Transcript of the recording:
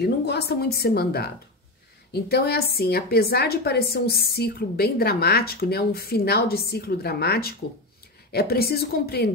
Ele não gosta muito de ser mandado. Então é assim, apesar de parecer um ciclo bem dramático, né, um final de ciclo dramático, é preciso compreender.